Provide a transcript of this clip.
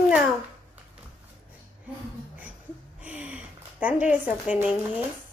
Now. Thunder is opening his.